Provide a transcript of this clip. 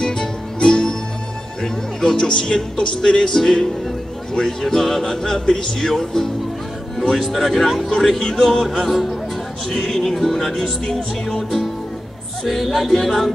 En 1813 fue llevada a la prisión nuestra gran corregidora, sin ninguna distinción. Se la llevan.